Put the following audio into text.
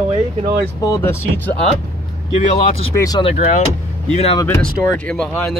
Away, you can always fold the seats up, give you lots of space on the ground. You even have a bit of storage in behind.